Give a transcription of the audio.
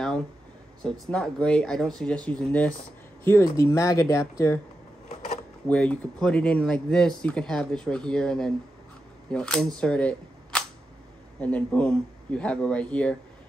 Down. So it's not great. I don't suggest using this. Here is the Magadapter, where you can put it in like this. You can have this right here and then, you know, insert it, and then boom, you have it right here.